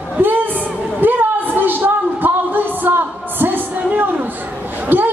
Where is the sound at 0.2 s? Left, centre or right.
Right.